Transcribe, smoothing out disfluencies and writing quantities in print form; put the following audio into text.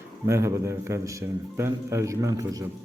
Merhaba değerli kardeşlerim. Ben Ercüment Hoca.